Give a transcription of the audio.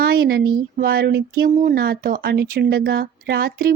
ఆయనని వారు నిత్యము నాతో అనుచుండగా రాత్రి.